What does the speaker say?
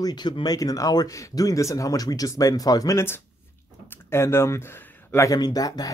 Could make in an hour doing this and how much we just made in 5 minutes. And like, I mean, that